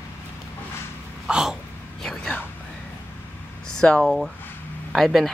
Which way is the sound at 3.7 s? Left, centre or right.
Centre.